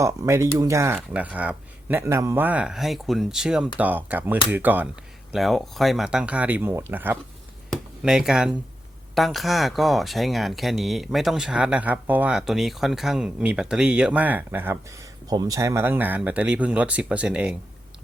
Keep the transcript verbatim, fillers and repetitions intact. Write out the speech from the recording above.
ไม่ได้ยุ่งยากนะครับ แนะนำว่าให้คุณเชื่อมต่อกับมือถือก่อน แล้วค่อยมาตั้งค่ารีโมทนะครับ ในการตั้งค่าก็ใช้งานแค่นี้ไม่ต้องชาร์จนะครับ เพราะว่าตัวนี้ค่อนข้างมีแบตเตอรี่เยอะมากนะครับ ผมใช้มาตั้งนานแบตเตอรี่เพิ่งลด สิบเปอร์เซ็นต์เอง